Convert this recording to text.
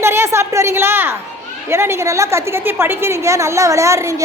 நிறையா சாப்பிட்டு வரீங்களா? ஏன்னா நீங்கள் நல்லா கத்தி கத்தி படிக்கிறீங்க, நல்லா விளையாடுறீங்க.